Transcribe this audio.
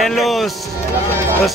Los